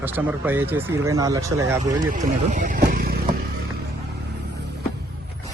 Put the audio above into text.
Customer price వచ్చేసి 24,50,000 చెప్తున్నాడు.